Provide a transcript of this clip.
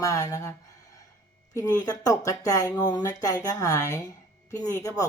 มานะคะ พี่นีก็ตกกระจายงงนะใจก็หาย พี่นีก็บอก